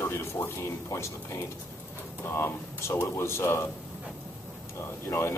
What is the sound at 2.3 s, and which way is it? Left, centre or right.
Speech, left.